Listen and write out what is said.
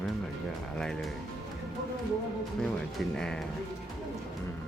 ไม่เหมือนกับอะไรเลย ไม่เหมือนจินแอร์